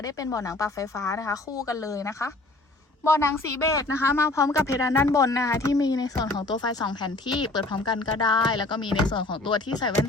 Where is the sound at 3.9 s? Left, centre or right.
Left.